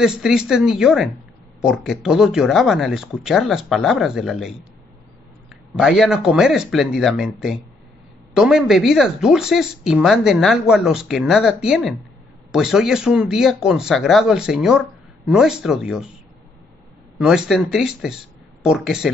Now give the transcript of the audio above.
Tristes ni lloren, porque todos lloraban al escuchar las palabras de la ley. Vayan a comer espléndidamente, tomen bebidas dulces y manden algo a los que nada tienen, pues hoy es un día consagrado al Señor nuestro Dios. No estén tristes, porque se